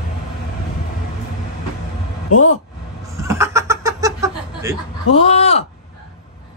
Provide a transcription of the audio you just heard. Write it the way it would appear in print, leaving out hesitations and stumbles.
あえあ。